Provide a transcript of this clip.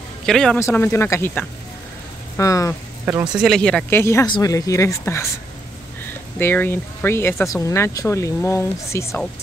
Quiero llevarme solamente una cajita. Ah, pero no sé si elegir aquellas o elegir estas. Dairy free. Estas son nacho, limón, sea salt.